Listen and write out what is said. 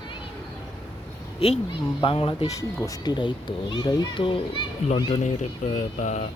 এই বাংলাদেশি গোষ্ঠীরাই তো, এরাই তো লন্ডনের বা।